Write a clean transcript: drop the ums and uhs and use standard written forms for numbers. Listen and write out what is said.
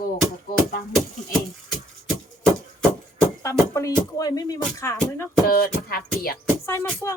โกโก้ปังมุกคุณเอง ตำปลีกล้วยไม่มีมะขามเลยเนาะ เกิดมะขามเปียก ใส่มะเฟือง